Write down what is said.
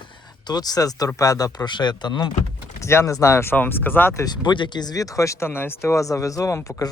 Тут все з торпеда прошито. Ну, я не знаю, що вам сказати. Будь-який звіт, хочете, на СТО завезу, вам покажу.